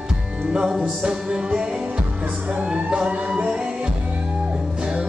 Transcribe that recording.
Another summer day has come and gone away. When